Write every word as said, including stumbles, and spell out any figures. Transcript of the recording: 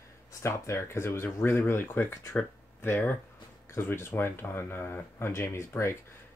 Stop there because it was a really, really quick trip there because we just went on uh, on Jamie's break.